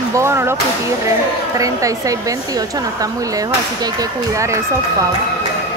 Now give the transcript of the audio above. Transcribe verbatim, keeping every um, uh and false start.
Bono los pitirres, treinta y seis veintiocho, no están muy lejos, así que hay que cuidar esos fouls.